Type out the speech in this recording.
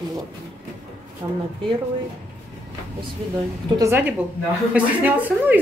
Ладно. Там на первый. До свидания. Кто-то сзади был? Да. Постеснялся? Ну и